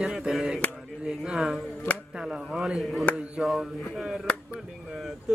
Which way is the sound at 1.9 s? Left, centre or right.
Left.